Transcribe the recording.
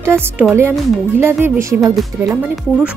স্টলে আমি মহিলাদের বেশিরভাগ দেখতে পেলাম, মানে পুরুষ।